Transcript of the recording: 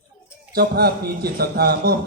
เจ้าภาพมีจิตศรัทธามอบ